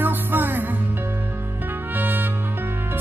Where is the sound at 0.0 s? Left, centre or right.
Right.